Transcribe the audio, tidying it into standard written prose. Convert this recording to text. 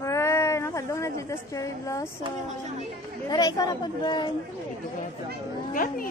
Bern, nakadong na dito sa cherry blossom. Tara, ikaw na po, Bern. Gani.